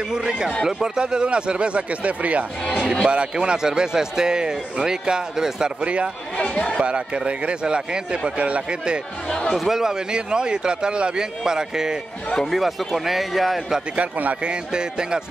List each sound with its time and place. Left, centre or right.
0.1 s a man's voice: right
6.3 s speech: left
6.8 s a man's voice: right
9.3 s speech: centre
9.7 s speech: centre
10.1 s a man's voice: right
12.4 s speech: centre
13.9 s speech: right
14.4 s a man's voice: right